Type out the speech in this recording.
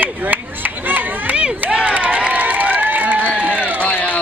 And a great hit by